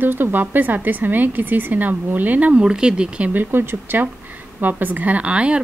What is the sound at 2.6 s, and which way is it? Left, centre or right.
Speech, centre.